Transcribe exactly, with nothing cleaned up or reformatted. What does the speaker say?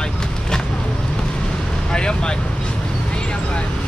爱两百。两百。